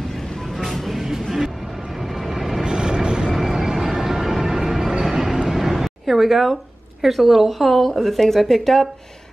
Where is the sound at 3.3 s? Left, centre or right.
Centre.